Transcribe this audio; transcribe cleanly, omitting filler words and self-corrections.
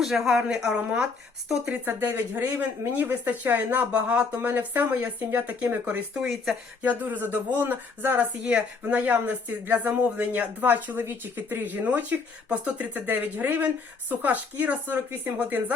Дуже гарний аромат, 139 гривень. Мені вистачає набагато. У мене вся моя сім'я такими користується. Я дуже задоволена. Зараз є в наявності для замовлення два чоловічих і три жіночих по 139 гривень. Суха шкіра 48 годин.